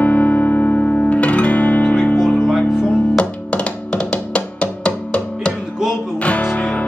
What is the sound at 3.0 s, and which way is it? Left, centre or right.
Music, left.